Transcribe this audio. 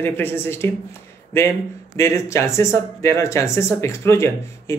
Refrigeration system. Then there are chances of explosion in.